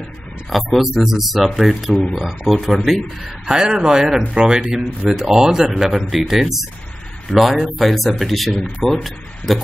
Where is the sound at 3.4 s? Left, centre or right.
Centre.